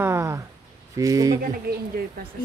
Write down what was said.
Sige. Kumbaga nag-i-enjoy pa sa